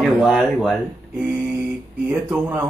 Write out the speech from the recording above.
Igual, igual. Y esto es una